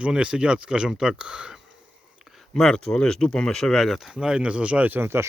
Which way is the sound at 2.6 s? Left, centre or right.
Centre.